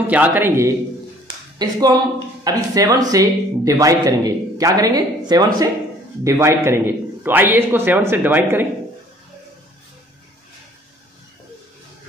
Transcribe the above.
क्या करेंगे, इसको हम अभी 7 से डिवाइड करेंगे। क्या करेंगे, 7 से डिवाइड करेंगे। तो आइए इसको 7 से डिवाइड करें।